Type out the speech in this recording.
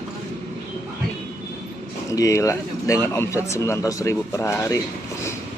Gila, dengan omset 900.000 per hari.